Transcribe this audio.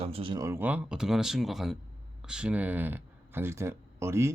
감춰진 얼과 어떤 거는 신에 간직된 얼이.